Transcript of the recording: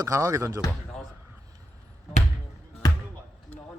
강하게 던져봐.